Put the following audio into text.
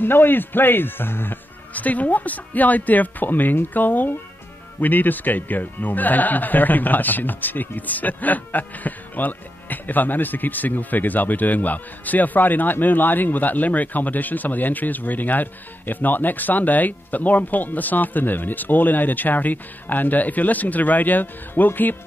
Noise, please. Stephen, what was the idea of putting me in goal? We need a scapegoat, Norman. Thank you very much indeed. Well, if I manage to keep single figures, I'll be doing well. See you Friday night, moonlighting with that Limerick competition, some of the entries we're reading out. If not, next Sunday, but more important, this afternoon. It's all in aid of charity, and if you're listening to the radio, we'll keep